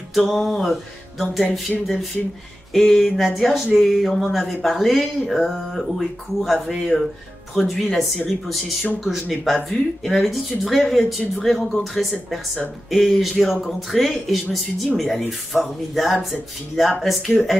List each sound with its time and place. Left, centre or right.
0.1 s music: centre
1.3 s speech: centre
2.7 s speech: centre